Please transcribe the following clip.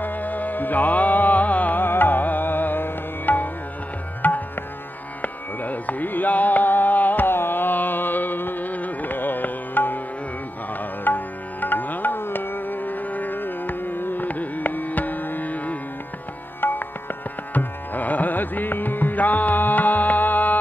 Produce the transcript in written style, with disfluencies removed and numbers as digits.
जा रसिया। रसिया।